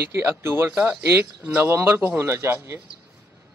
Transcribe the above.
बल्कि अक्टूबर का 1 नवंबर को होना चाहिए।